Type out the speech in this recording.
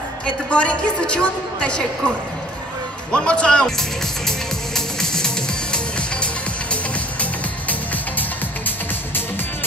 E'tiboringiz uchun tashakkur. One more time.